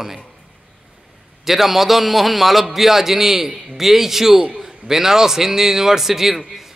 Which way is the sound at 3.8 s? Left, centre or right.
Centre.